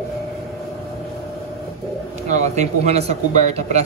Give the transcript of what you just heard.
Ela tá empurrando essa coberta pra